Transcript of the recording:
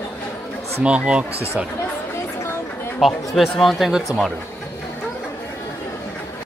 スマホアクセサリー。あ、スペースマウンテングッズもある。